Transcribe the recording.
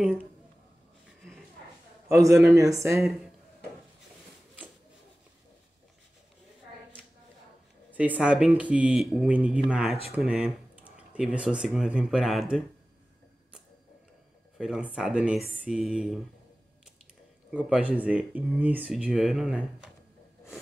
Pausando a minha série. Vocês sabem que o Enigmático, né, teve a sua segunda temporada. Foi lançada nesse, como eu posso dizer, início de ano, né?